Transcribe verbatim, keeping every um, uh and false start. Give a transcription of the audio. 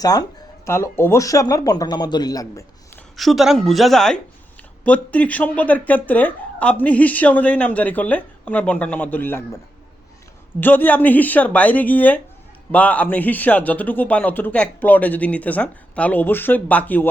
চান, তাহলে অবশ্যই আপনার বন্টননামার দলিল লাগবে। সুতরাং বোঝা যায়, পৈতৃক সম্পদের ক্ষেত্রে আপনি হিস্সা অনুযায়ী নামজারি করলে আপনার বন্টননামার দলিল লাগবে না। যদি আপনি হিস্সার বাইরে গিয়ে বা আপনি হিস্সা যতটুকু পান অতটুকু এক প্লটে যদি নিতে চান, তাহলে অবশ্যই বাকি।